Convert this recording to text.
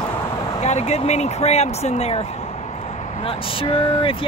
Got a good many crabs in there. Not sure if you